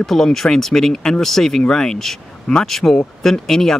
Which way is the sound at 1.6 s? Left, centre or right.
Centre.